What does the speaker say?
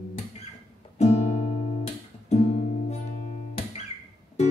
(no speech)